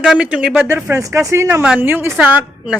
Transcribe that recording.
Gamit yung iba, dear friends, kasi naman yung isa na.